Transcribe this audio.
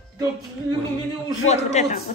Да блин, у меня уже Вот это.